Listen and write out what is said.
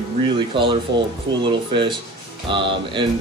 Really colorful, cool little fish. And